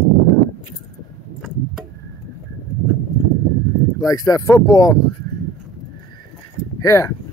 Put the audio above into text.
Likes that football. Yeah.